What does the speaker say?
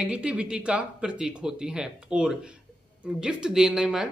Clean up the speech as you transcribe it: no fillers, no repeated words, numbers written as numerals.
Negativity का प्रतीक होती हैं और गिफ्ट देने में।